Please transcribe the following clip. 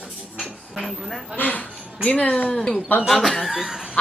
하는구나. 니는 못 봤잖아 아직.